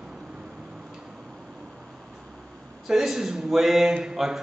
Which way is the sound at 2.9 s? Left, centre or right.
Centre.